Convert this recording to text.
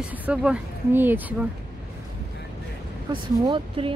Особо нечего. Посмотрим.